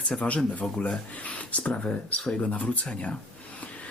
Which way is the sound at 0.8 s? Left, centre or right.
Left.